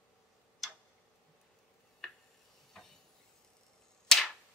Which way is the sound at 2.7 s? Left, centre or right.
Centre.